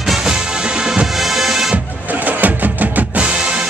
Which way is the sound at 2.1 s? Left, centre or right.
Right.